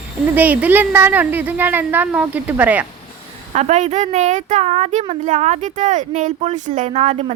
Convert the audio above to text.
ഇനി ദേ ഇതിലെന്താണ് ഉണ്ട്, ഇത് ഞാൻ എന്താണെന്ന് നോക്കിയിട്ട് പറയാം. അപ്പോൾ ഇത് നേരത്തെ ആദ്യം വന്നില്ലേ, ആദ്യത്തെ നെയിൽ പോളിഷ് ഇല്ലായിരുന്നു ആദ്യം.